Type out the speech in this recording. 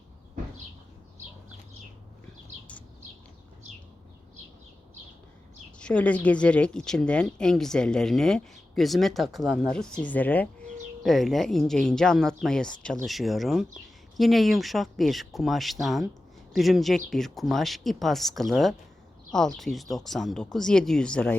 Şöyle gezerek içinden en güzellerini, gözüme takılanları sizlere böyle ince ince anlatmaya çalışıyorum. Yine yumuşak bir kumaştan, bürümcek bir kumaş, ip askılı 699, 700 liraya.